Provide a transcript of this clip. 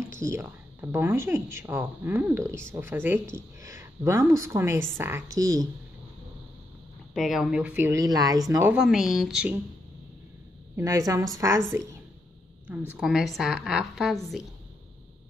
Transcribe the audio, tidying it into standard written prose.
Aqui, ó, tá bom, gente? Ó, 1, 2, vou fazer aqui. Vamos começar aqui, pegar o meu fio lilás novamente, e nós vamos fazer. Vamos começar a fazer.